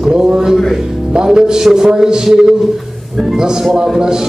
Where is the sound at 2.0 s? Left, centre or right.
Centre.